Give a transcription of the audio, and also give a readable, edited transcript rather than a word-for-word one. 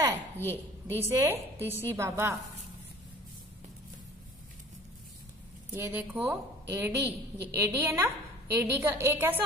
है ये डी से ऋषि बाबा। ये देखो एडी, ये एडी है ना, एडी का ए कैसा